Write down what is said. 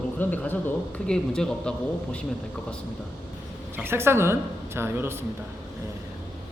그런 데 가셔도 크게 문제가 없다고 보시면 될 것 같습니다. 자, 색상은 자, 요렇습니다. 예.